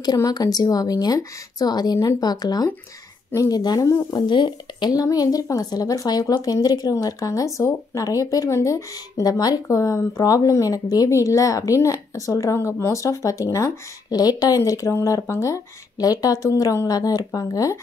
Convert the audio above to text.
சீக்கிரமாக கன்சீவ் ஆவீங்க. ஸோ அது என்னன்னு பார்க்கலாம். நீங்கள் தினமும் வந்து எல்லாமே எந்திரிப்பாங்க. சில பேர் 5 o'clock எந்திரிக்கிறவங்க இருக்காங்க. ஸோ நிறைய பேர் வந்து இந்த மாதிரி ப்ராப்ளம் எனக்கு பேபி இல்லை அப்படின்னு சொல்கிறவங்க மோஸ்ட் ஆஃப் பார்த்திங்கன்னா லேட்டாக எந்திரிக்கிறவங்களா இருப்பாங்க, லேட்டாக தூங்குறவங்களா தான் இருப்பாங்க.